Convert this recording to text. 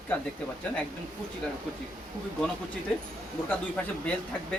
দেখতে পাচ্ছেন একদম কুচি কুচি, খুবই ঘন কুচিতে বোরকা, দুই পাশে বেল থাকবে।